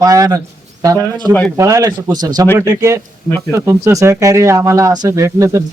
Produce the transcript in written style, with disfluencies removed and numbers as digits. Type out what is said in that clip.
पायानं चालायला शिकू, पळायला शिकू सर, 100%. फक्त तुमचं सहकार्य आम्हाला असं भेटलं तर.